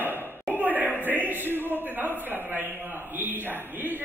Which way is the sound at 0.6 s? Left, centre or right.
Right.